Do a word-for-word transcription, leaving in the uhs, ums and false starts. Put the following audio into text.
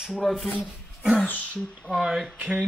Should I do? Should I can?